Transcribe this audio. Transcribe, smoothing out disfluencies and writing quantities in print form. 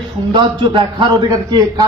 সৌন্দর্য দেখার অধিকার কি?